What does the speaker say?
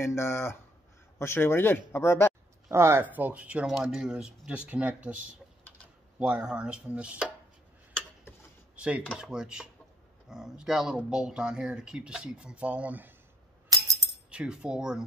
And I'll show you what I did. I'll be right back. All right, folks, what you're gonna want to do is disconnect this wire harness from this safety switch. It's got a little bolt on here to keep the seat from falling too forward and